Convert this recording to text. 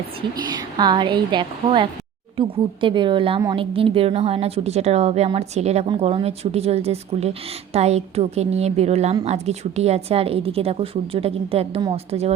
আর এই দেখো, একটু ঘুরতে বেরোলাম, অনেক দিন বেরোনো হয় না ছুটি ছাটার অভাবে। আমার ছেলের এখন গরমের ছুটি চলছে স্কুলে, তাই একটু ওকে নিয়ে বেরোলাম। আজকে ছুটি আছে। আর এইদিকে দেখো সূর্যটা কিন্তু একদম অস্ত যাওয়ার।